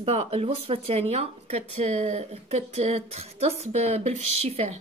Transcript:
الوصفة الثانية كتختص بالشفاه.